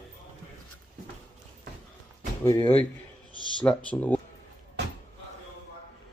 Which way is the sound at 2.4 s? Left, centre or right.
Centre.